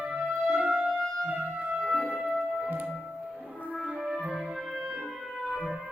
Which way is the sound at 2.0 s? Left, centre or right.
Centre.